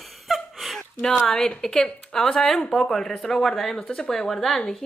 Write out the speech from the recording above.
No, a ver, es que vamos a ver un poco, el resto lo guardaremos. Esto se puede guardar,